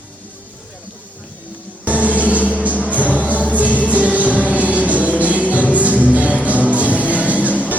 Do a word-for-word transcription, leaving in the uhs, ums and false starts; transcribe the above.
(no speech)